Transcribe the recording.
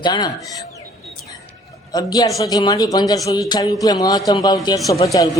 ધાણા 1100થી માંડી 1528 રૂપિયા, મહત્તમ ભાવ 1350 રૂપિયા.